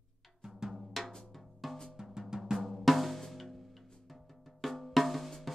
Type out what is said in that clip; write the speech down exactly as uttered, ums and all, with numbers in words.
(no speech)